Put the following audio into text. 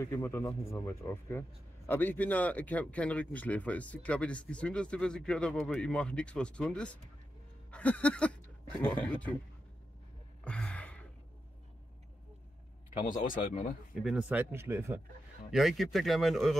Da gehen wir danach noch einmal drauf, gell? Aber ich bin ja kein Rückenschläfer. Ist, glaube ich, das Gesündeste, was ich gehört habe, aber ich mache nichts, was gesund ist. Ich mache YouTube. Kann man es aushalten, oder? Ich bin ein Seitenschläfer. Ja, ich gebe dir gleich mal einen Euro.